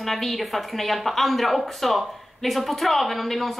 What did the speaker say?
Sån här video för att kunna hjälpa andra också. Liksom på traven om det är någon som